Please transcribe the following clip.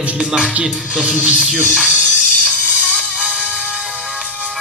Je l'ai marqué dans une fissure.